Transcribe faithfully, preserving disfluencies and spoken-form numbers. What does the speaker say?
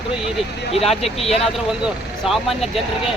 ಈ ಈ ರಾಜ್ಯಕ್ಕೆ ಏನಾದರೂ ಒಂದು ಸಾಮಾನ್ಯ ಜನರಿಗೆ.